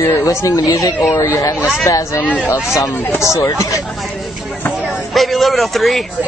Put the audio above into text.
You're listening to music or you're having a spasm of some sort. Maybe a little bit of three.